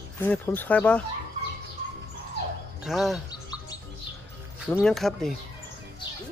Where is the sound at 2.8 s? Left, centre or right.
Centre.